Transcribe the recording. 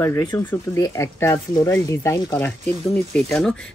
রেশম সুতো দিয়ে একটা ফ্লোরাল ডিজাইন করা হয়েছে, একদমই পেটানো।